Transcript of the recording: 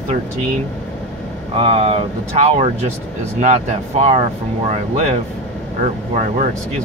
13. The tower just is not that far from where I live, or where I work, excuse